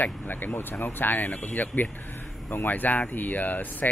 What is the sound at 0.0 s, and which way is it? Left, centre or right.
A man's voice, left.